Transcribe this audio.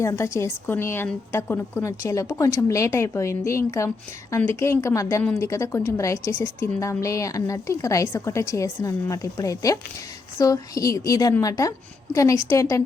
అంతా చేసుకొని అంతా కొనుక్కొని వచ్చేలోపు కొంచెం లేట్ అయిపోయింది. ఇంకా అందుకే ఇంకా మధ్యాహ్నం ఉంది కదా, కొంచెం రైస్ చేసేసి తిందాంలే అన్నట్టు ఇంకా రైస్ ఒకటే చేస్తున్నాను అనమాట ఇప్పుడైతే. సో ఇదనమాట. ఇంకా నెక్స్ట్ ఏంటంటే.